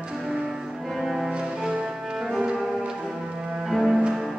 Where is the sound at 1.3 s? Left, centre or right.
Centre.